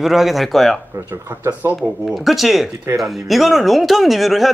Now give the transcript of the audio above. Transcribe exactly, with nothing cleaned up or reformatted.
리뷰를 하게 될 거예요. 그렇죠. 각자 써보고 그치? 디테일한 리뷰. 이거는 long-term 리뷰를 해야.